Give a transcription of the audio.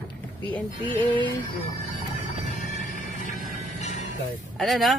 PNPA. Ano na?